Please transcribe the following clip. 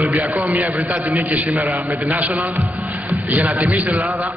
Ολυμπιακό μια ευρυτάτη νίκη σήμερα με την Arsenal για να τιμήσει την Ελλάδα.